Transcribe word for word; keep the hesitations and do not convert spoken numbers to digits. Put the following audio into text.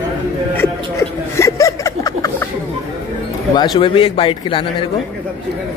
वाशु भी एक बाइट खिलाना मेरे को।